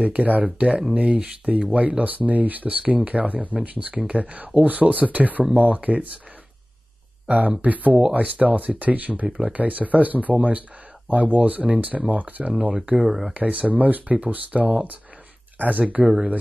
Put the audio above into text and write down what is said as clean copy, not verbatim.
get out of debt niche, the weight loss niche, the skincare, I think I've mentioned skincare, all sorts of different markets before I started teaching people. Okay, so first and foremost, I was an internet marketer and not a guru. Okay, so most people start as a guru. They